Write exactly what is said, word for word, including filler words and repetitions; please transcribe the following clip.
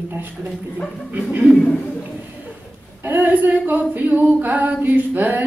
Következik. Ezek a fiókák is fel.